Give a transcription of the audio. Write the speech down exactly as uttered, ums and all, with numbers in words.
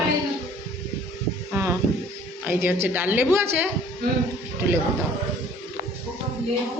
হ্যাঁ, এই যে হচ্ছে ডাল, লেবু আছে, একটু লেবু দাও।